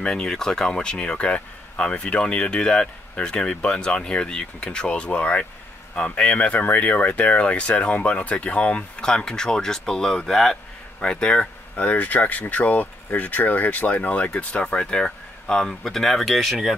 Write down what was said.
Menu to click on what you need, okay? If you don't need to do that, there's going to be buttons on here that you can control as well, all right? AM, FM radio right there. Like I said, home button will take you home. Climate control just below that right there. There's your traction control, there's your trailer hitch light and all that good stuff right there. With the navigation, you're going to